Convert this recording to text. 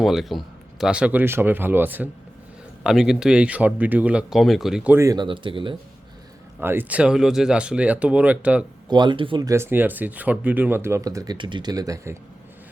আলাইকুম। তো আশা করি সবাই ভালো আছেন। আমি কিন্তু এই শর্ট ভিডিওগুলো কমে করি না ধরতে গেলে। আর ইচ্ছা হলো যে আসলে এত বড় একটা কোয়ালিটিফুল ড্রেস নিয়ে আসছি, শর্ট ভিডিওর মাধ্যমে আপনাদেরকে একটু ডিটেলে দেখাই।